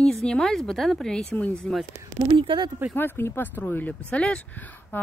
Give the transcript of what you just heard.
Не занимались бы, да, например, если мы не занимались, мы бы никогда эту парикмахерскую не построили. Представляешь?